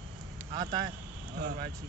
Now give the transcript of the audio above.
आता है और।